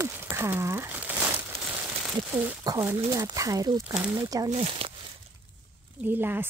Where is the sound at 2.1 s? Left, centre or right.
Centre.